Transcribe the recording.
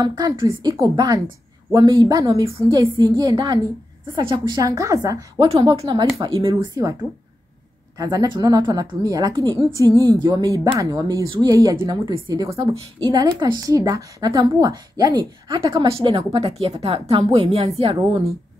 Countries iko banned, wameibana, wameifungia isiingie ndani. Sasa cha kushangaza, watu ambao tuna maarifa, imeruhusiwa tu. Tanzania tunaona watu wanatumia, lakini nchi nyingi wameibani, wameizuia hii Ajinomoto isiende kwa sababu inaleta shida. Natambua, yani hata kama shida inakupata kiafya, tambua imeanzia rohoni.